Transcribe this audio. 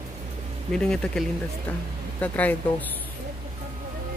Miren esta qué linda está. Esta trae dos.